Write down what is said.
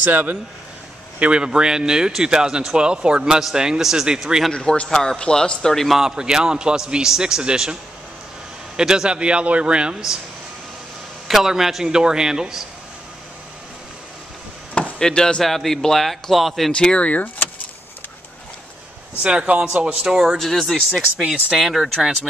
7. Here we have a brand new 2012 Ford Mustang. This is the 300 horsepower plus, 30 mile per gallon plus V6 edition. It does have the alloy rims, color matching door handles. It does have the black cloth interior. Center console with storage. It is the 6-speed standard transmission.